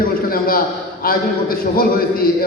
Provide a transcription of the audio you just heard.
অনুষ্ঠানে আমরা আয়োজন করতে সফল হয়েছি।